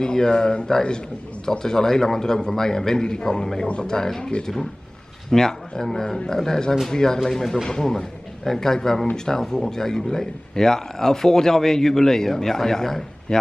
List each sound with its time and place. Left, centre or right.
0.0 s a man's voice: left
5.3 s a man's voice: centre